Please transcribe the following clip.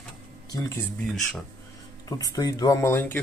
Кількість більша. Тут стоїть два маленьких.